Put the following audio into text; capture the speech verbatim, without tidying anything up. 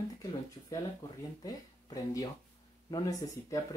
Que lo enchufé a la corriente, prendió. No necesité